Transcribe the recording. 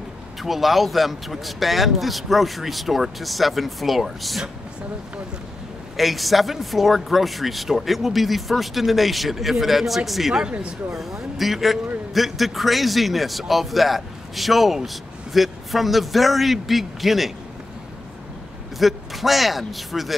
To allow them to expand this grocery store to 7 floors. A 7-floor grocery store. It will be the first in the nation if it had succeeded. The craziness of that shows that from the very beginning, the plans for this.